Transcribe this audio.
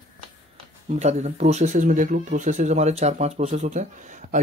बता देता हूँ। प्रोसेसेस में देख लो, प्रोसेसेस हमारे 4-5 प्रोसेस होते हैं।